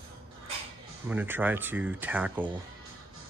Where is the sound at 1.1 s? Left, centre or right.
Centre.